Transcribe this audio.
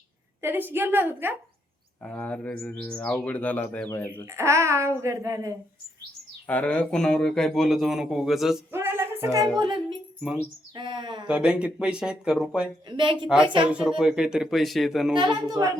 त्या दिवशी गेलो होत का? अरे रे रे, अवघड झाला आता या बायाचं. हा, अवघड झालं. अरे, कोणावर काही बोलत जाऊ नको उगाचच. कोणाला कसं काय बोलन मी? मग हा. त्या बँकेत पैसे आहेत का रुपये? बँकेत पैसे असले 28 रुपये काहीतरी पैसे येतात. चला तुम्हाला.